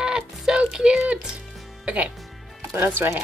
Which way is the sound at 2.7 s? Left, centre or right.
Right.